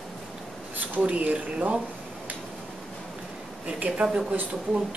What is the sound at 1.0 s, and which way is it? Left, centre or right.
Speech, right.